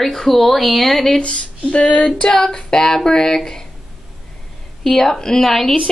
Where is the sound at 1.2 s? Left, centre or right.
Left.